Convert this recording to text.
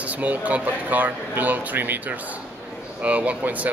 It's a small compact car, below 3 meters, 1.7